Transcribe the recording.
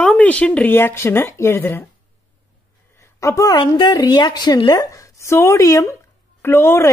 Formation ரியாக்ஷனை எழுதுறேன். அப்போ அந்த ரியாக்ஷன்ல சோடியம் குளோரைடு.